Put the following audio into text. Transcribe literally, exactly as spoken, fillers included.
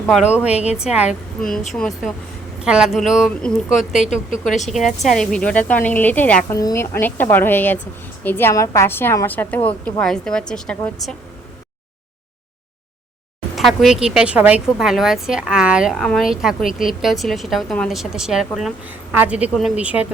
বড়ও হয়ে গেছে আর সমস্ত খেলাধুলো করতে টুকটুক করে শিখে যাচ্ছে। আর এই ভিডিওটা তো অনেক লেটের, এখন আমি অনেকটা বড় হয়ে গেছে। এই যে আমার পাশে আমার সাথেও একটু ভয়েস দেওয়ার চেষ্টা করছে। ঠাকুরের কৃপায় সবাই খুব ভালো আছে। আর আমার এই ঠাকুরের ক্লিপটাও ছিল, সেটাও তোমাদের সাথে শেয়ার করলাম। আর যদি কোনো বিষয়।